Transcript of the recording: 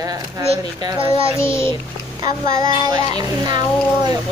Dzikra afala ya'naun.